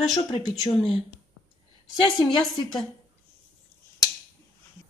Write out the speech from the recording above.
Хорошо пропеченные. Вся семья сыта.